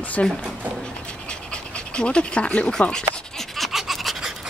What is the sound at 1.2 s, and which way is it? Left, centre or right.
Pant, left.